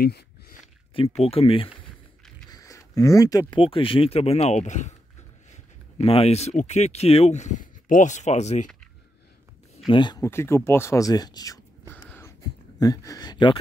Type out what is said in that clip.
Tem pouca mesmo. Muita pouca gente trabalhando na obra. Mas o que que eu posso fazer, né? O que que eu posso fazer, né? Eu